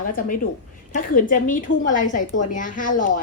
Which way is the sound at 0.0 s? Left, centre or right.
Left.